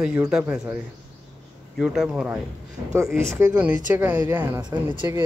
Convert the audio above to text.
यूटैप है सर, यूटैप हो रहा है। तो इसके जो नीचे का एरिया है ना सर, नीचे के।